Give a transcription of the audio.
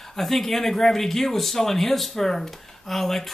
I think Antigravity Gear was selling his for like